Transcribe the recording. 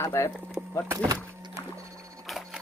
Đẹp hết.